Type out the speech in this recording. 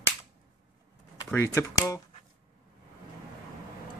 Pretty typical.